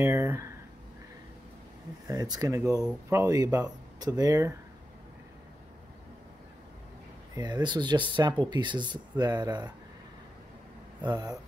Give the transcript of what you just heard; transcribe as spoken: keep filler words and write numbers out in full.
There. It's gonna go probably about to there. Yeah, this was just sample pieces that uh, uh,